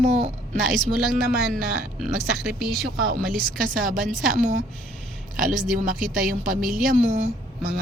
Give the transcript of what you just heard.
Nais mo lang naman na nagsakripisyo ka, umalis ka sa bansa mo, halos di mo makita yung pamilya mo, mga